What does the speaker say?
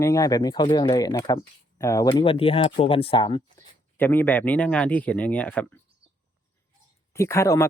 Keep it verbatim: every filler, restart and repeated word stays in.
ง่ายๆแบบนี้เข้าเรื่องเลยนะครับ วันนี้วันที่ห้าโปรพันสาม จะมีแบบนี้นะงานที่เห็นอย่างเงี้ยครับ ที่คัดออกมา